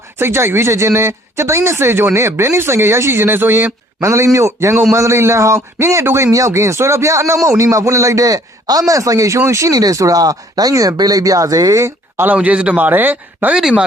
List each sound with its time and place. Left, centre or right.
0.2 s speech: right
4.0 s a man's voice: right
6.3 s a man's voice: right
8.9 s speech: right
12.1 s speech: right
12.4 s speech: right
13.5 s speech: centre